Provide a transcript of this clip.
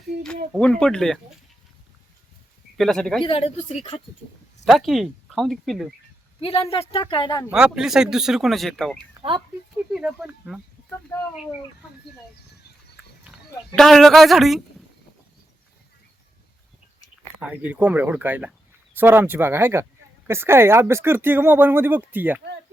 ऊन पडले पिलासाठी काय? गिराडे दुसरी खाती ती. टाकी खाऊन दे पिल्लं. पिलांनाच टाकायला आणलं. मग आपली साईड दुसरी कोणाची येत? आपलीच की पिलं पण. मग? समजा खाऊन दिलंय. ढाळलं काय झाडी काय गेली कोंबड्या हुडकायला. स्वरामची बागा आहे का? कसं काय अभ्यास करते का मोबाईल मध्ये बघती या?